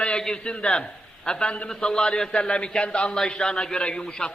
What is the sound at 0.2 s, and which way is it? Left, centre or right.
A man's voice, centre.